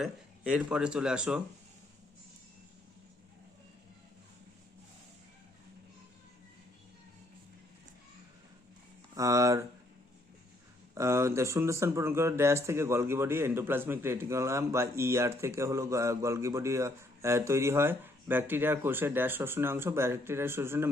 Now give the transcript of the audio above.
এরপরে চলে আসো আর শূন্যস্থান পূরণ করে ড্যাশ থেকে Golgi body, endoplasmic reticulum বা ইআর থেকে হলো গলগি বডি তৈরি হয়। ব্যাকটেরিয়া কোষের ড্যাশ শ্বসনের অংশ, ব্যাকটেরিয়া শোষণে।